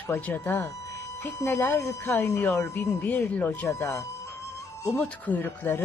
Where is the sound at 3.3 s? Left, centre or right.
Left.